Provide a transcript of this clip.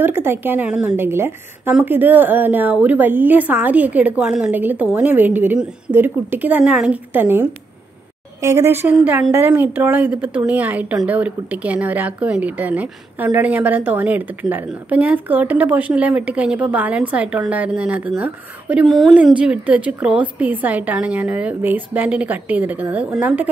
ഇവർക്ക് തയ്ക്കാനാണെന്നുണ്ടെങ്കിൽ നമുക്കിത് ഒരു വലിയ സാരിയൊക്കെ എടുക്കുകയാണെന്നുണ്ടെങ്കിൽ തോനെ വേണ്ടി വരും. ഇതൊരു കുട്ടിക്ക് തന്നെ ആണെങ്കിൽ തന്നെയും ഏകദേശം 2.5 മീറ്ററോളം ഇതിപ്പോൾ തുണിയായിട്ടുണ്ട് ഒരു കുട്ടിക്ക് തന്നെ, ഒരാൾക്ക് വേണ്ടിയിട്ട് തന്നെ. അതുകൊണ്ടാണ് ഞാൻ പറയുന്നത് തോനെ എടുത്തിട്ടുണ്ടായിരുന്നത്. അപ്പോൾ ഞാൻ സ്കേർട്ടിന്റെ പോർഷനെല്ലാം വെട്ടിക്കഴിഞ്ഞപ്പോൾ ബാലൻസ് ആയിട്ടുണ്ടായിരുന്നതിനകത്തുനിന്ന് ഒരു 3 ഇഞ്ച് വിട്ട് വെച്ച് ക്രോസ് പീസായിട്ടാണ് ഞാനൊരു വേസ്റ്റ് ബാൻഡിന് കട്ട് ചെയ്തെടുക്കുന്നത്. ഒന്നാമത്തെ